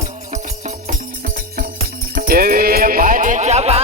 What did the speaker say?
એવી ભાઈ.